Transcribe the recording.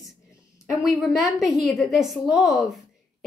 And we remember here that this love